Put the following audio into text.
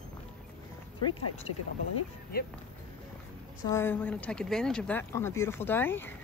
Three Capes ticket, I believe. Yep. So we're going to take advantage of that on a beautiful day.